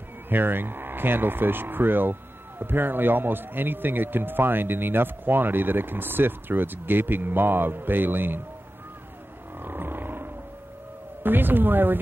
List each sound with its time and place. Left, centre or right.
0.3 s speech: right
9.6 s roaring cats: right
11.2 s speech: right